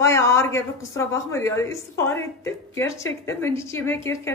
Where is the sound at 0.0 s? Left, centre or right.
Centre.